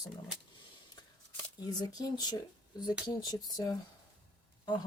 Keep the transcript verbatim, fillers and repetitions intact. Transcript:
І закінч... закінчиться. Ага.